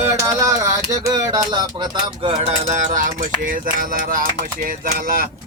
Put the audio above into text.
गडाला, राजगडाला, प्रतापगडाला, Ramsay झाला, Ramsay झाला.